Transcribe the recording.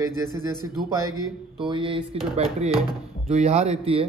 जैसे जैसे धूप आएगी तो ये इसकी जो बैटरी है जो यहाँ रहती है।